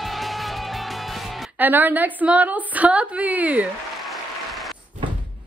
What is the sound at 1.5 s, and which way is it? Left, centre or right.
A woman's voice, right.